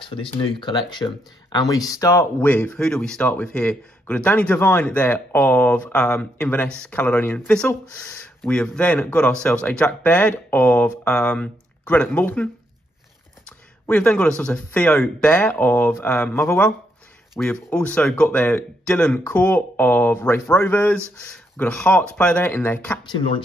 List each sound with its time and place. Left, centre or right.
0.1 s speech: left
13.5 s speech: centre
23.1 s speech: left